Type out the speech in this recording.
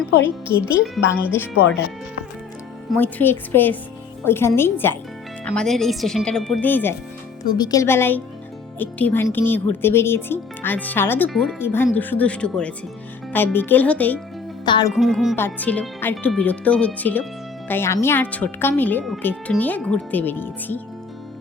পরে কেঁদে বাংলাদেশ বর্ডার, মৈত্রী এক্সপ্রেস ওইখান দিয়েই যাই, আমাদের এই স্টেশনটার উপর দিয়েই যায়। তো বিকেলবেলায় একটু ইভানকে নিয়ে ঘুরতে বেরিয়েছি। আজ সারা দুপুর ইভান দুষ্টু দুষ্টু করেছে, তাই বিকেল হতেই তার ঘুম ঘুম পাচ্ছিল আর একটু বিরক্তও হচ্ছিল। তাই আমি আর ছোটকা মিলে ওকে একটু নিয়ে ঘুরতে বেরিয়েছি।